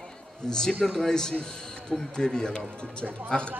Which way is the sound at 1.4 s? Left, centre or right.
Centre.